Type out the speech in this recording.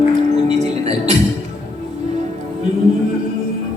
കുഞ്ഞി ചില്ലിനാൽ.